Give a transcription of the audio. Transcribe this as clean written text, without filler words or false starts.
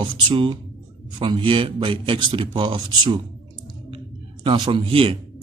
Of 2 from here by x to the power of 2. Now from here,